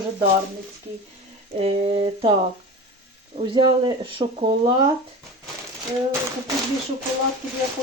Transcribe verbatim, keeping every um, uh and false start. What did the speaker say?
Дарницький. Е, так, взяли шоколад. Е, такі дві шоколадки для.